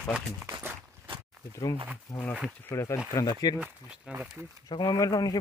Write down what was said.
Facem pe drum, am luat niște flori astea, niște trandafiri. Niște trandafiri. Și acum mai luăm niște.